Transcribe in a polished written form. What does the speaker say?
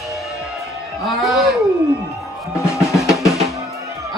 All right.